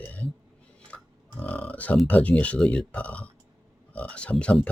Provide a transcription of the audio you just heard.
3파 중에서도 1파, 3, 3파.